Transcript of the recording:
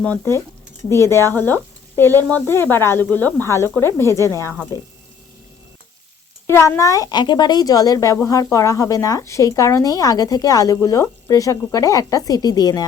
মধ্যে দিয়ে দেওয়া হলো। তেলের মধ্যে এবার আলুগুলো ভালো করে ভেজে নেওয়া হবে। রান্নায় একেবারেই জলের ব্যবহার করা হবে না, সেই কারণেই আগে থেকে আলুগুলো প্রেশার কুকারে একটা সিটি দিয়ে নেওয়া।